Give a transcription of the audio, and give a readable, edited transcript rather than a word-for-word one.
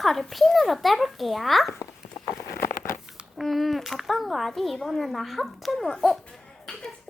핀으로 떼볼게요. 어떤 거 하지? 이번엔 나 하트 모, 어?